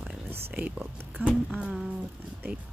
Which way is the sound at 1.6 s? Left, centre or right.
Centre.